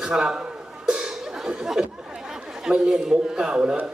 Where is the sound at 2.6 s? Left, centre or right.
Centre.